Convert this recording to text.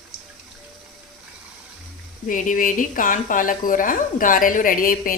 వేడి వేడి కార్న్ పాలకూర గారెలు రెడీ అయిపోయినాయి.